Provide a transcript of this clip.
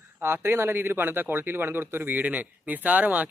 അത്രയും നല്ല രീതിയിൽ പണിത ക്വാളിറ്റിയിൽ പണിത് കൊടുത്തൊരു വീടിനെ നിസ്സാരമാക്കി.